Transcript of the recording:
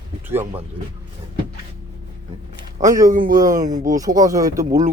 이 두 양반들이. 아니 저기 뭐야 뭐 속아서 또 뭘로.